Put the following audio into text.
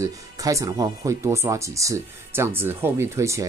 开场的话会多刷几次，这样子后面推起来。